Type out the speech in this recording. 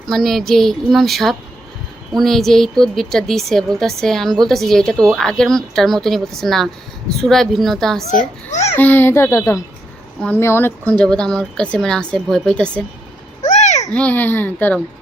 মানে যে ইমাম সাহেব উনি যে এই তদবিরটা দিছে, বলতেছে, আমি বলতেছি যে এটা তো আগেরটার মতনই, বলতেছে না সূরায় ভিন্নতা আছে। হ্যাঁ হ্যাঁ দাদা দাদা, আমার মেয়ে অনেকক্ষণ যাবত আমার কাছে মানে আসে, ভয় পাইতেছে। হ্যাঁ হ্যাঁ হ্যাঁ দাঁড়াও।